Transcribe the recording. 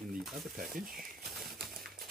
In the other package,